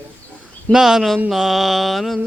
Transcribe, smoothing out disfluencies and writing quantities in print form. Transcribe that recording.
나는.